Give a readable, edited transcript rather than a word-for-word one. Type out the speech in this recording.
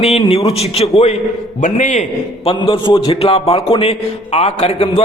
નિવૃત્ત શિક્ષક હોય, બંનેએ 1500 જેટલા બાળકોને આ કાર્યક્રમ દ્વારા.